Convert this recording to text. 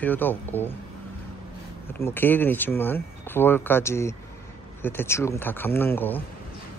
필요도 없고, 뭐 계획은 있지만 9월까지 그 대출금 다 갚는 거.